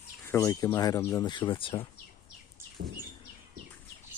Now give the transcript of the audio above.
সবাইকে মাহে রমজানের শুভেচ্ছা।